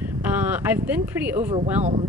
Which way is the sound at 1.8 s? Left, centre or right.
Right.